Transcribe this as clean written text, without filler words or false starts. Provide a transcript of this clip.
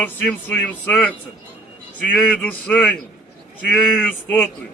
Всім своїм серцем, всією душею, всією істотою.